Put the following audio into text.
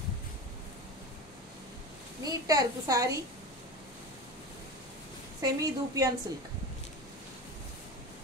நீட்டாக இருக்குது saree. Semi dupion silk.